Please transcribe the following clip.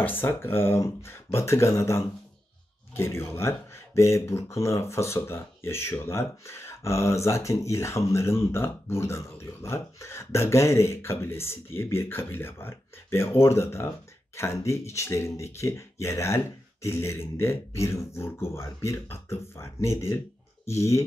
Bakarsak Batı Gana'dan geliyorlar ve Burkina Faso'da yaşıyorlar. Zaten ilhamlarını da buradan alıyorlar. Dagare kabilesi diye bir kabile var ve orada da kendi içlerindeki yerel dillerinde bir vurgu var, bir atıf var. Nedir? İyi.